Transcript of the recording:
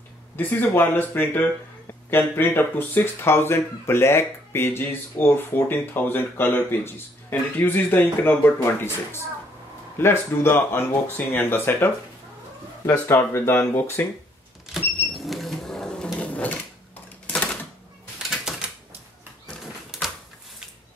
This is a wireless printer, can print up to 6,000 black pages or 14,000 color pages, and it uses the ink number 26. Let's do the unboxing and the setup. Let's start with the unboxing.